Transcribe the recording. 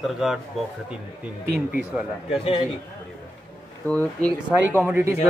का बॉक्स है, तीन पीस वाला। कैसे हैं जी? तो ये सारी कमोडिटीज़।